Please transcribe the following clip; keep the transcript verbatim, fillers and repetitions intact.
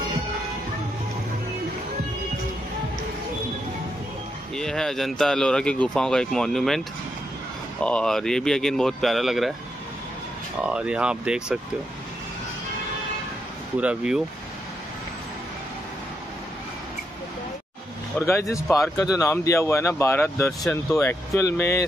ये है अजंता एलोरा की गुफाओं का एक मॉन्यूमेंट और ये भी अगेन बहुत प्यारा लग रहा है। और यहाँ आप देख सकते हो पूरा व्यू। और गाइस इस पार्क का जो नाम दिया हुआ है ना भारत दर्शन, तो एक्चुअल में।